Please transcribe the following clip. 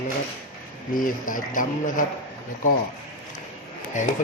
นะครับ มีสายจัมป์นะครับ แล้วก็ แผง